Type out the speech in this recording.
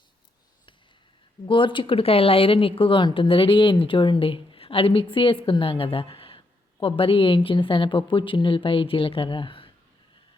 గోరుచిక్కుడుకాయలు iron ఎక్కువగా ఉంటుంది. Ready అయింది చూడండి. అది మిక్సీ వేసుకున్నాం కదా, కొబ్బరి, వేయించిన శనగపప్పు, చిన్నులపాయ, జీలకర్ర.